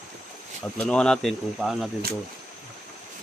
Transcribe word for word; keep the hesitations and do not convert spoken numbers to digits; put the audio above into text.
Pagplanuhan natin kung paano natin to.